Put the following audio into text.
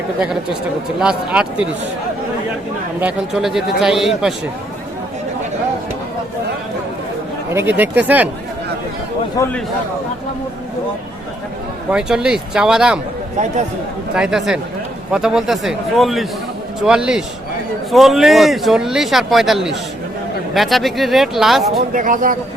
একটু দেখানোর চেষ্টা করছি। লাস্ট 38। আমরা এখন চলে যেতে চাই এই পাশে। এটা কি দেখতেছেন? 45 চাওয়া দাম চাইতেছেন। কত বলতেছে? 40। 44। 40। 40 আর 45। বেচা বিক্রির রেট লাস্ট? দেখা যাক।